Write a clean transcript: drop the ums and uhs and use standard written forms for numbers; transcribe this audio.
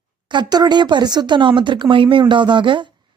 கர்த்தருடைய பரிசுத்த நாமத்திற்கு மகிமை உண்டாவதாக.